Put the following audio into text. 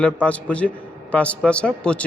5 5 5 5 25।